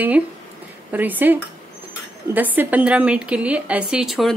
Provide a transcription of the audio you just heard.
देंगे और इसे 10 से 15 मिनट के लिए ऐसे ही छोड़।